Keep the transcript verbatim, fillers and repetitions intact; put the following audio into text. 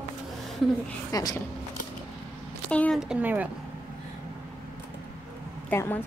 I'm just kidding. And in my room. That one's.